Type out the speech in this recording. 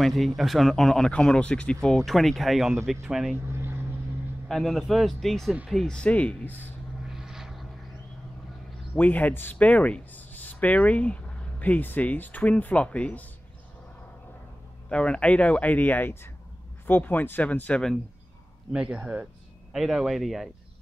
20 on a Commodore 64, 20K on the VIC-20. And then the first decent PCs, we had Sperry's PCs, twin floppies. They were an 8088, 4.77 megahertz, 8088.